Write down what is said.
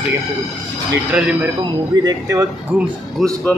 Literally मेरे को movie देखते वक्त गूस।